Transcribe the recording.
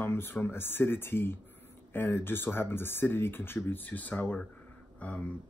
Comes from acidity, and it just so happens acidity contributes to sour.